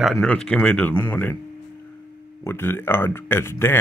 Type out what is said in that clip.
Our nurse came in this morning with the, as Dan.